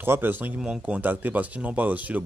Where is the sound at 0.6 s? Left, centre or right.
Centre.